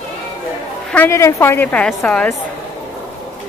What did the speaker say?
140 pesos.